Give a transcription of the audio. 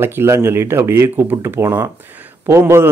பழக்கிடலான்னு சொல்லிட்டு அப்படியே கூப்பிட்டு போனோம். போகும்போது.